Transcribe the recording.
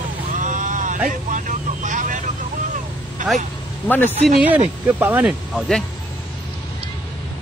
Hai. Hai, mano sini ni? Ke pak mano? Oh, jeng.